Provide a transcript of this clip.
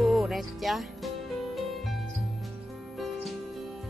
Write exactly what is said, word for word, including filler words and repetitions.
นะจ๊ะ